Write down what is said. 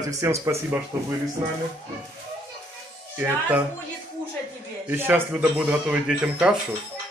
Всем спасибо, что были с нами. Сейчас будет кушать тебе. И сейчас Люда будет готовить детям кашу.